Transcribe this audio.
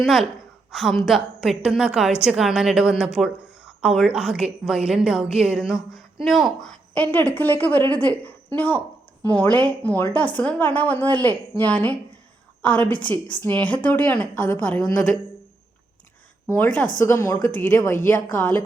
എന്നാൽ ഹംദ പെട്ടെന്ന് ആ കാഴ്ച കാണാനിട വന്നപ്പോൾ അവൾ ആകെ വയലന്റ് ആവുകയായിരുന്നു. നോ, എന്റെ അടുക്കലേക്ക് വരരുത്, നോ. മോളെ, മോളുടെ അസുഖം കാണാൻ വന്നതല്ലേ ഞാൻ. അറബിച്ചി സ്നേഹത്തോടെയാണ് അത് പറയുന്നത്. മോളുടെ അസുഖം, മോൾക്ക് തീരെ വയ്യ, കാല്.